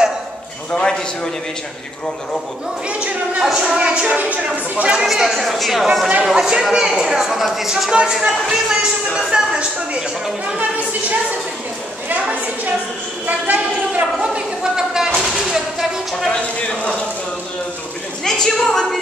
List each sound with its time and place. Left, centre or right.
0.7 s a woman's voice: centre
2.9 s speech: right
5.0 s speech: centre
7.9 s speech: centre
10.8 s a woman's voice: right
14.2 s a sound: centre
16.3 s speech: left
18.2 s a woman's voice: centre